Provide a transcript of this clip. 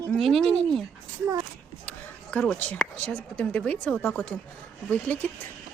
Ні-ні-ні-ні. Короче, сейчас будем дивитися, отак от він виглядить.